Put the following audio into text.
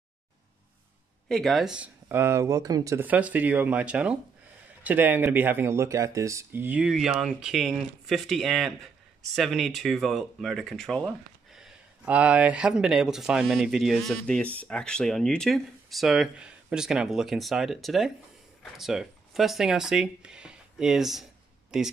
Hey guys, welcome to the first video of my channel. Today I'm going to be having a look at this YuYang King 50 amp 72 volt motor controller. I haven't been able to find many videos of this actually on YouTube, so we're just going to have a look inside it today. So first thing I see is these